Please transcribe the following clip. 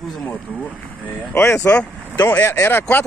Usa motor, é. Olha só. Então era 4.